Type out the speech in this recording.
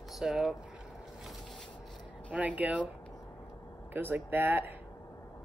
So when I go, it goes like that.